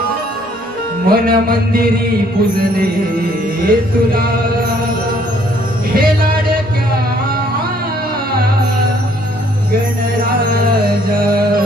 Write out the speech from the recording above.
मन मंदिरी पूजले तुला, हे लाडक्या गणराजा.